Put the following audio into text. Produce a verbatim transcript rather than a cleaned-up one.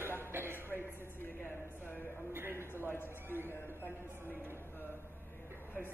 Back in this great city again, so I'm really delighted to be here, and thank you, Selina, for hosting.